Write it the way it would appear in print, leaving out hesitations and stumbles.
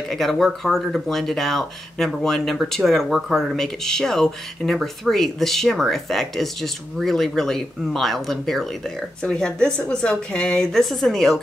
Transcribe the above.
I got to work harder to blend it out, number one. Number two, I got to work harder to make it show. And number three, the shimmer effect is just really, really mild and barely there. So we had this, it was okay. This is in the